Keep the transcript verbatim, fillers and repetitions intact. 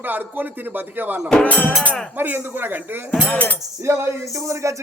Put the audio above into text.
అడుక్కొని తిని బతికే వాళ్ళం. మరి ఎందుకు అంటే ఇలా ఇంటి ముందరికి వచ్చి.